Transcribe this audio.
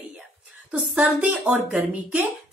है। तो सर्दी और गर्मी के